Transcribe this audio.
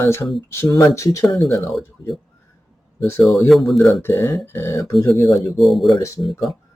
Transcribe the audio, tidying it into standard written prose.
10만 7천 원인가 나오죠. 그죠? 그래서 회원분들한테 분석해가지고 뭐라 그랬습니까?